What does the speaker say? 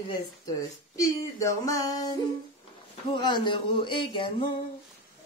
Veste Spider-Man pour 1 euro également.